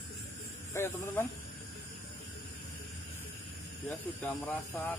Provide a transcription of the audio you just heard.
Oke ya teman-teman, dia sudah merasa